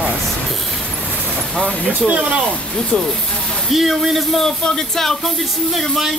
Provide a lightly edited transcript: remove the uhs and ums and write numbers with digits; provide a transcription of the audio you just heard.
Huh? YouTube. What you filming on? YouTube. Yeah, we in this motherfucking town. Come get some nigga, man.